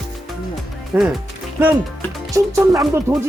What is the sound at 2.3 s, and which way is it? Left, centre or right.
Speech, centre.